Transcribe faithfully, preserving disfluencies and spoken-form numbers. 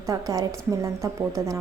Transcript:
Carrot smell అంతా పోతుంది.